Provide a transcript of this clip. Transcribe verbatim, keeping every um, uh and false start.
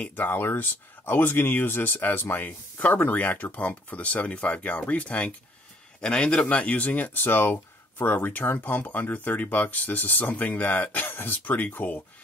Eight dollars. I was gonna use this as my carbon reactor pump for the seventy-five gallon reef tank, and I ended up not using it. So for a return pump under thirty bucks, this is something that is pretty cool.